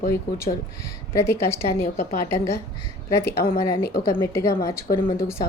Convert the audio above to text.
పోయి కూర్చోను. ప్రతి కష్టాన్ని ఒక పాఠంగా, ప్రతి అవమానాన్ని ఒక మెట్టుగా మార్చుకొని ముందుకు సాగు.